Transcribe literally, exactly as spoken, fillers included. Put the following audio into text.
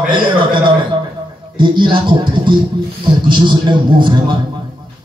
Et il a complété quelque chose, un mot vraiment.